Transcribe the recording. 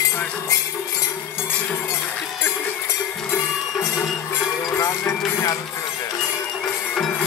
これも何年ぶりに歩ってるんで。